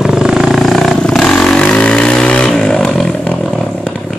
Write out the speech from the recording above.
(no speech)